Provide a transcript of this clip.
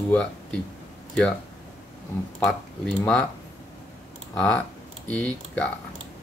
2, 3, 4, 5 H, I, K.